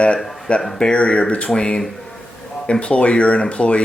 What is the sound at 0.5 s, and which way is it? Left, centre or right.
Speech, left.